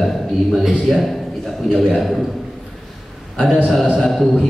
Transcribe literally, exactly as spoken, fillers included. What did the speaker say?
Di Malaysia, kita punya W A group. Ada salah satu.